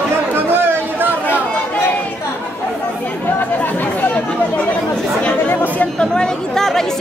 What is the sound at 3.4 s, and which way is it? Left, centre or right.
Chatter, left.